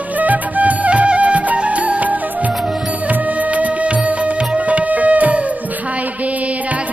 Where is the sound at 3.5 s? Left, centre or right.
Right.